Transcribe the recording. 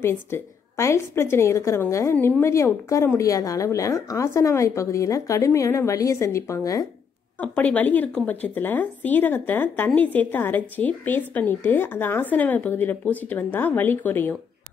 Paste. Files பிரச்சனை இருக்கிறவங்க நிம்மதியாக உட்கார முடியாத அளவில் ஆசனவாய் பகுதியில் கடுமையான வலியை சந்திப்பாங்க. அப்படி வலி இருக்கும் பட்சத்தில் சீரகத்தை தண்ணி சேர்த்து அரைச்சி பேஸ்ட் பண்ணிவிட்டு அதை ஆசனவாய் பகுதியில் பூசிட்டு வந்தால் வலி குறையும்.